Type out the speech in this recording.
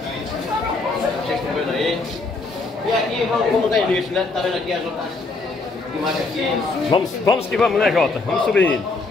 Vocês estão vendo aí? E aqui vamos dar início, né? Tá vendo aqui as outras imagens aqui. Vamos que vamos, né, Jota? Vamos subindo.